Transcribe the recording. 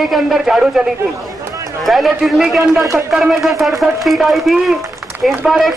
के अंदर झाड़ू चली थी। पहले दिल्ली के अंदर 70 में से 67 सीट आई थी, इस बार।